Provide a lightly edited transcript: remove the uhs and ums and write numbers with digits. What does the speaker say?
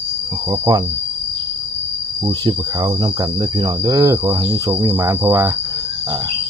มาขอพร ปู่ชีปะขาวนำกันเด้อพี่น้องเด้อ ขอให้มีโชคมีหมาน เพราะว่า